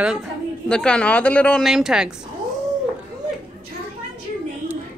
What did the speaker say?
Look on all the little name tags. Oh, good. Try to find your name.